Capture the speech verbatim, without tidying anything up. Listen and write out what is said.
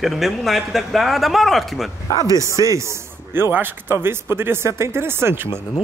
Que é do mesmo naipe da, da, da Amarok, mano. A V seis, eu acho que talvez poderia ser até interessante, mano. Não